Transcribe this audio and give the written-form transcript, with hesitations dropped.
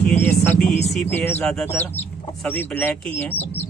ये सभी इसी पे है, ज़्यादातर सभी ब्लैक ही हैं।